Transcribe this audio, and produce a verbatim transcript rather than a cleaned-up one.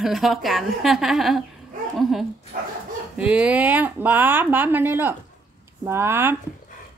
ล้อกัน เลี้ยงบ๊อบบ๊อบมานี่ลูก บ๊อบ